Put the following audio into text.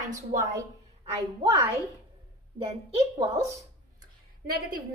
Times y, I, y, then equals negative.